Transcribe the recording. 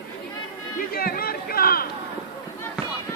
¡Guille, marca!